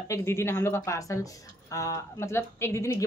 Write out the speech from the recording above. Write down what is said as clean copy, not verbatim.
एक दीदी ने हम लोग का पार्सल मतलब एक दीदी ने।